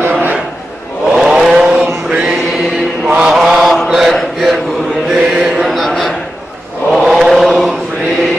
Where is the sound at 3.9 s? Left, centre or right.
Centre.